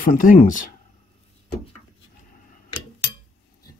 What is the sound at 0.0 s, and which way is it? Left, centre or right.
Speech, left.